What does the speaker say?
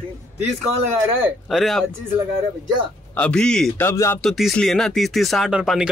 30 कहाँ लगा रहा है? अरे आप 25 लगा रहे भैया। अभी तब आप तो 30 लिए ना, 30 30 60 और पानी।